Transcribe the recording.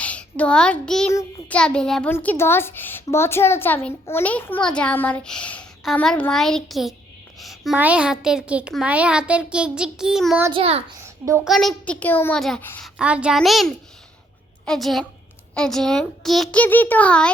10 দিন চাবেন, এমনকি 10 বছরও চাবেন। অনেক মজা আমার আমার মায়ের কেক, মায়ের হাতের কেক, মায়ের হাতের কেক যে কি মজা, দোকানের থেকেও মজা। আর জানেন যে কেকে দিতে হয়।